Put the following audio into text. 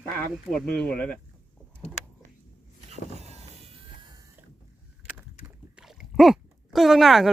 ตากูปวดมือหมดแล้วเนี่ย ขึ้นข้างหน้า